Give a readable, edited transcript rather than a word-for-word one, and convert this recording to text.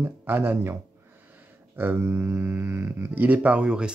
Ananian. Il est paru récemment.